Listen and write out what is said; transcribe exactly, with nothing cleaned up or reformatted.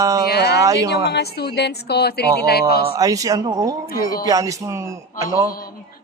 Yan, yan yung mga students ko, three D Oo. Lifehouse. Ay, si ano, oh, yung pianist ng ano. Oo.